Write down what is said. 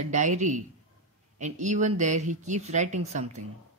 A diary. And even there he keeps writing something.